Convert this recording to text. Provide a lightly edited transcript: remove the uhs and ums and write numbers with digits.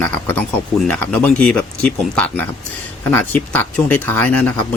นะครับ ก็ต้องขอบคุณนะครับ แล้วบางทีแบบคลิปผมตัดนะครับ ขนาดคลิปตัดช่วงท้ายๆนะครับ